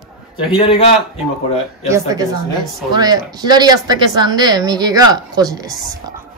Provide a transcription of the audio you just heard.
じゃあ左が今これ安武さんです。これ左安武さんで右がコジです。